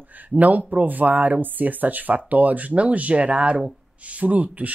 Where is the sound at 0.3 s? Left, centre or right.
Right.